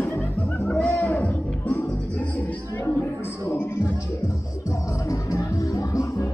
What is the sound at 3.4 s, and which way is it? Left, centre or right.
Music, left.